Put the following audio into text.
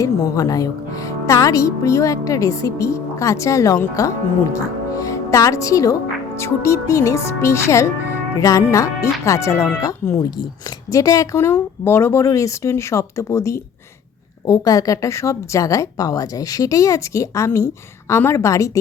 মহানায়ক। তারই প্রিয় একটা রেসিপি কাঁচা লঙ্কা মুরগি। তার ছিল ছুটির দিনে স্পেশাল রান্না এই কাঁচা লঙ্কা মুরগি, যেটা এখনও বড় বড় রেস্টুরেন্ট সপ্তপদী ও ক্যালকাটা সব জায়গায় পাওয়া যায়। সেটাই আজকে আমি আমার বাড়িতে।